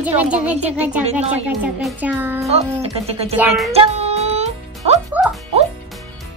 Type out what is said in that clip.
じゃかじゃかじゃかじゃかじゃかじゃかじゃお、じゃかじゃかじゃかじゃん。お、お。